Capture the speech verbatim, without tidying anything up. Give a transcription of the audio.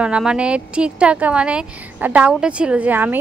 না, মানে ঠিকঠাক মানে ডাউটে ছিল যে আমি।